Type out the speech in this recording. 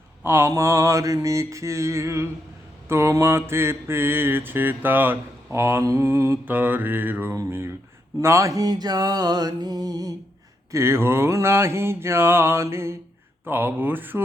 আমার নিখিল তোমাতে পেয়েছে তার অন্তরের মিল। নাহি জানি, কেহ নাহি জানে তব।